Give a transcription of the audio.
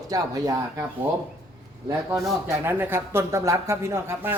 เจ้าพระยาครับผม และก็นอกจากนั้นนะครับ ต้นตำรับครับพี่น้องครับมา